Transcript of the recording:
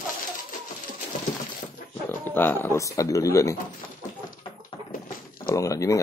Kita harus adil juga nih. Kalau nggak gini.